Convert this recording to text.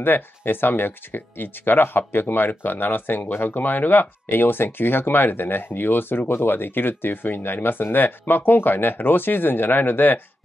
で、301から800マイルか7500マイルが4900マイルでね、利用することができるっていう風になりますんで、まあ今回ね、ローシーズンじゃないので、